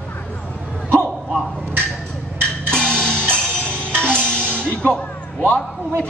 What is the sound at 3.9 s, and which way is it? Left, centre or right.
Music, right.